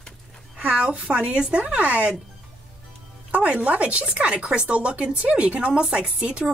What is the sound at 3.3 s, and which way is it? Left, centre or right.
Speech, right.